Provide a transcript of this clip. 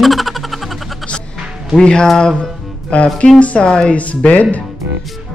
We have a king size bed.